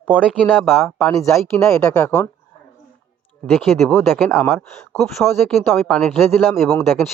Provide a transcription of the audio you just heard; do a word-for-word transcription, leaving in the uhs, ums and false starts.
পড়ে কিনা বা পানি যায় কিনা এটাকে এখন দেখিয়ে দেব। দেখেন আমার খুব সহজে কিন্তু আমি পানি ঢেলে দিলাম এবং দেখেন।